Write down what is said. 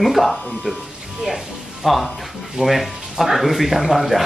無かうんと。あ、ごめん。あとブルスイタンがあんじゃん。